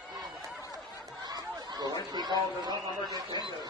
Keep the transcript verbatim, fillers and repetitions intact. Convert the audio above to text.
Lewinsky calls his own number continues.